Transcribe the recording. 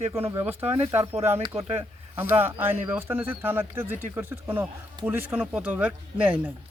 কোনো ব্যবস্থা হয়নি। তারপরে আমি কোর্টে আমরা আইনি ব্যবস্থা নিয়েছি, থানাতে জিটি করছি, কোনো পুলিশ কোনো পদক্ষেপ নেয় নাই।